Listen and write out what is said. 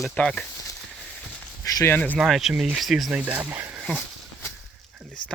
Так, що я не знаю, чи ми їх всіх знайдемо. О, десь.